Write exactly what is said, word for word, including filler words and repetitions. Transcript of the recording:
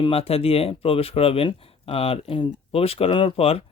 মাথা দিয়ে প্রবেশ করাবেন। আর প্রবেশ করানোর পর।